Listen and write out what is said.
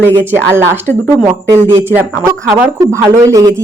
লেগেছে। আর লাস্টে দুটো মকটেল দিয়েছিলাম। আমার খাবার খুব ভালোই লেগেছে।